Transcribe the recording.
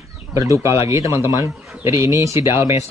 Berduka lagi teman-teman. Jadi ini si Dhalmekia.